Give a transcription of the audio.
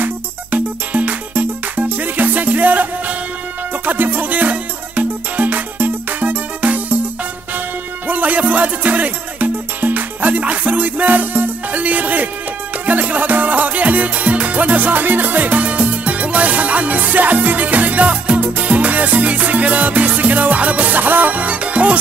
شركة سانكلير تقدم فضيل. والله يا فؤاد التبري هذه مع الفرويد مال اللي يبغيك، قال لك الهضرة راها غير عليك وأنا jamais نخطيك. والله يرحم عمي الساعد في ذيك الرقده، وناس في سكره بسكره وعرب الصحراء.